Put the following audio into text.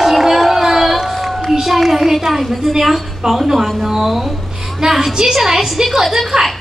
喜欢吗？雨下越来越大，你们真的要保暖哦。那接下来时间过得真快。